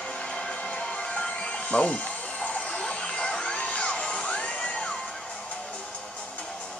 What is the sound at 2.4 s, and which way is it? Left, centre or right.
Music, centre.